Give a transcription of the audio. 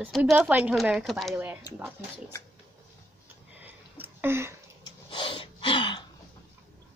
We both went to America, by the way, and bought some sweets.